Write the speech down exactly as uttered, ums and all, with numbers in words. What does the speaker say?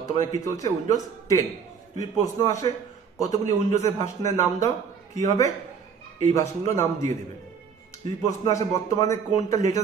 বর্তমানে কি চলছে? Windows ten. যদি প্রশ্ন আসে কতগুলি উইন্ডোজের ভার্সনের নাম দাও, কি হবে? এই ভার্সনগুলো নাম দিয়ে দেবে। যদি প্রশ্ন আসে বর্তমানে কোনটা লেটেস্ট।